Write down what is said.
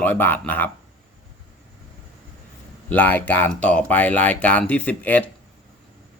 100 บาทนะครับ รายการต่อไปรายการที่ 11